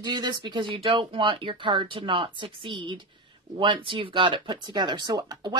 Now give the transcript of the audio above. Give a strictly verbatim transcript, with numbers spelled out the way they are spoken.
Do this because you don't want your card to not succeed once you've got it put together. So what